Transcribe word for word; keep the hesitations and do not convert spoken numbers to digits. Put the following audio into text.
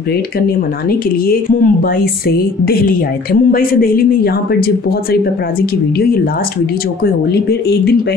करने, मनाने के लिए मुंबई से दिल्ली आए थे। मुंबई से दिल्ली में यहाँ पर जब बहुत सारी पेपराजी की वीडियो, ये लास्ट वीडियो जो कोई होली पर एक दिन।